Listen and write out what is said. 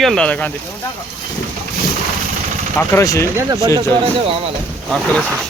गेला दादा कांदे? 1146. 1100.